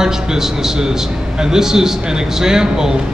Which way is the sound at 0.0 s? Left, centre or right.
Centre.